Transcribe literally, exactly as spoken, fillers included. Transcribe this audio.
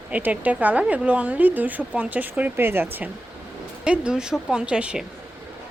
এটা একটা কালার। এগুলো অনলি দুশো পঞ্চাশ করে পেয়ে যাচ্ছেন, দুশো পঞ্চাশে।